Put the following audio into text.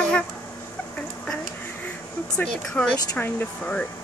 Looks like the car's trying to fart.